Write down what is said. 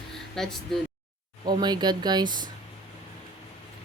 Let's do. Oh my God, guys.